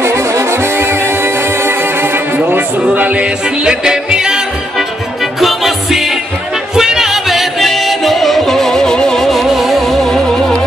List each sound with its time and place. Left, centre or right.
0.0 s music: right; by 10.2 s centre